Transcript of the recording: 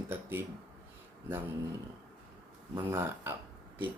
Representative ng mga.